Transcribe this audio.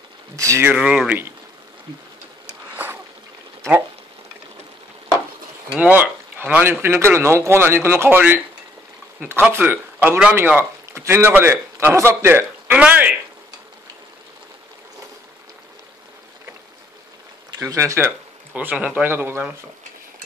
ジルリ。あ、すごい。鼻に吹き抜ける濃厚な肉の香り、かつ脂身が口の中で甘さってうまい。抽選して今年も本当ありがとうございました。